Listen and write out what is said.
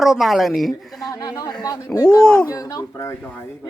รถมาแล้วนี่ โอ้ ប្រើចុះហើយ។